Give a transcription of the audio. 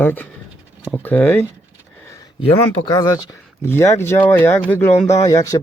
Tak, ok. Ja mam pokazać, jak działa, jak wygląda, jak się